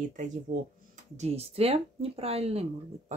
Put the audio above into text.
Его действия неправильные, может быть,